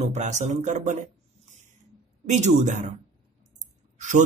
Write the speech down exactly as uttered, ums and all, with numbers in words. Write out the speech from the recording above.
પ્રાસ અલંકાર બને. બીજું ઉદાહરણ.